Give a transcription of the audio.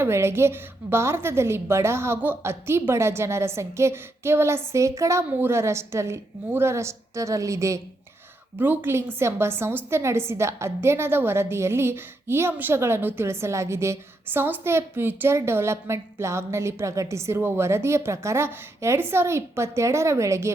ವೇಳೆಗೆ ಭಾರತದಲ್ಲಿ ಬಡ ಹಾಗೂ ಅತಿ ಬಡ ಜನರ ಸಂಖ್ಯೆ ಕೇವಲ 3%ರಲ್ಲಿದೆ. ಬ್ರೂಕಿಂಗ್ಸ್ ಎಂಬ ಸಂಸ್ಥೆ ನಡೆಸಿದ ಅಧ್ಯಯನದ ವರದಿಯಲ್ಲಿ ಈ ಅಂಶಗಳನ್ನು ತಿಳಿಸಲಾಗಿದೆ. ಸಂಸ್ಥೆಯ ಫ್ಯೂಚರ್ ಡೆವಲಪ್ಮೆಂಟ್ ಬ್ಲಾಗ್ನಲ್ಲಿ ಪ್ರಕಟಿಸಿರುವ ವರದಿಯ ಪ್ರಕಾರ 2022ರ ವೇಳೆಗೆ.